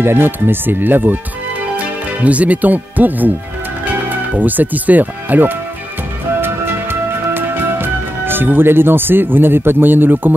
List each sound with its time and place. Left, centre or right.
0.0 s speech: right
2.2 s speech: right
6.4 s music: right